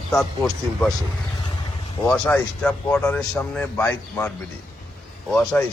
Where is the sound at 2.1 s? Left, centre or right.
Centre.